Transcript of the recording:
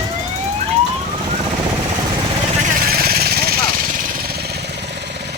શું ભાવ?